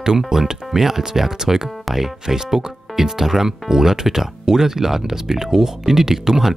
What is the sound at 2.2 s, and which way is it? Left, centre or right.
Speech, centre.